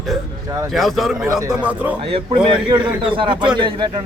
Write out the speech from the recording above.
చేస్తారు. మీరంతా మాత్రం ఎప్పుడు మేము ఉంటాం సార్, ఆ పని చేసి పెట్టండి.